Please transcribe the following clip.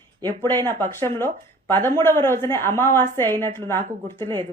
ఎప్పుడైనా పక్షంలో 13వ రోజునే అమావాస్య అయినట్లు నాకు గుర్తులేదు.